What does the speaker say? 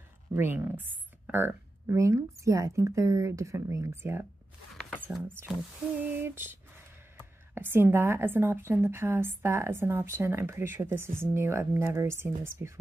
rings. Or rings? Yeah, I think they're different rings, yep. So let's turn the page. I've seen that as an option in the past, that as an option. I'm pretty sure this is new. I've never seen this before.